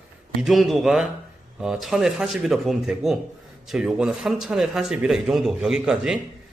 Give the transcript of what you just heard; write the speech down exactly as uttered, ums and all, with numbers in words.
이 정도가 어, 천에 사십이라 보면 되고, 지금 요거는 삼천에 사십이라 이 정도 여기까지.